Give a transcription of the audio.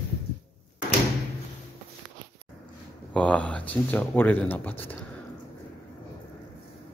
와, 진짜 오래된 아파트다.